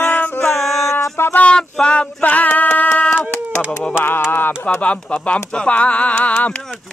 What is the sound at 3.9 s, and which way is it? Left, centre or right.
Speech, left.